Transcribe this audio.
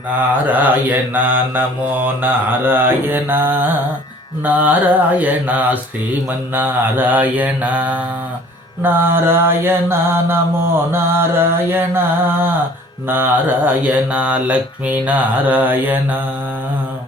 Narayana Namo Narayana, Narayana Srimannarayana, Narayana Namo Narayana, Narayana Lakshmi Narayana.